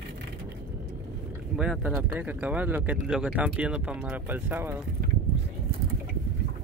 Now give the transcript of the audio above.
Bueno, hasta la pesca, acabar lo que estaban pidiendo para el sábado.